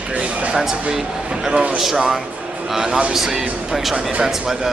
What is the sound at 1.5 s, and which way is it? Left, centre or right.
Speech, centre.